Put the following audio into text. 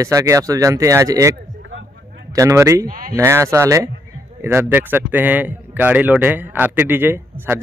जैसा कि आप सब जानते हैं आज 1 जनवरी नया साल है। इधर देख सकते हैं गाड़ी लोड है आरती डीजे।